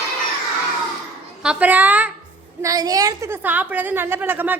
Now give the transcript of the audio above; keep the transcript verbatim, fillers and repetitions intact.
அப்புறம் ந- நேரத்துக்கு சாப்பிட்றது நல்ல பழக்கமா.